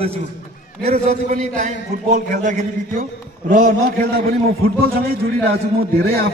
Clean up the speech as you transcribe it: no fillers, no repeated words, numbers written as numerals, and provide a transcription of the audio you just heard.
मेरो जति पनि टाइम फुटबल खेल्दाखेरि बित्यो र नखेल्दा पनि म फुटबलसँगै जोडिरहेको छु। म धेरै।